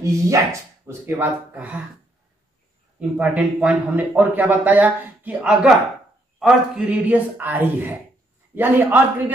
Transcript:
H. उसके बाद कहा इंपॉर्टेंट पॉइंट हमने और क्या बताया कि अगर अर्थ की रेडियस are है, यानी अर्थ की।